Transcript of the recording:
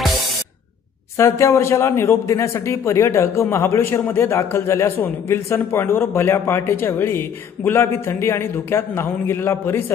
सरत्या वर्षाला निरोप देण्यासाठी पर्यटक महाबळेश्वरमध्ये दाखल झाले असून विल्सन पॉईंटवर भल्या पहाटेच्या वेळी गुलाबी थंडी आणि धुक्यात न्हावून गेलेला परिसर.